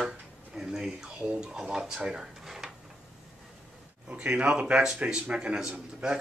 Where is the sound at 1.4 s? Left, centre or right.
Centre.